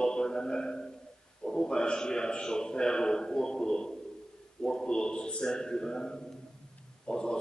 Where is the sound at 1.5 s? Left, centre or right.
Centre.